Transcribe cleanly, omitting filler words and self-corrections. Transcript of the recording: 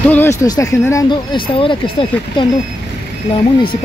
Todo esto está generando esta obra que está ejecutando la municipalidad.